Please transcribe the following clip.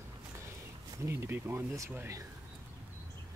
You need to be going this way.